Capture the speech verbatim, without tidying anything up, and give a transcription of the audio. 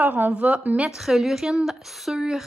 Alors, on va mettre l'urine sur